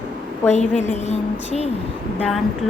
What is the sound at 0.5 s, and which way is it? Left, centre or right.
Speech, left.